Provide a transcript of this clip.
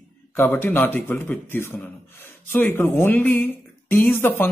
కాబట్టి not equal to పెట్టి తీసుకున్నాను. సో ఇక్కడ only t is the function.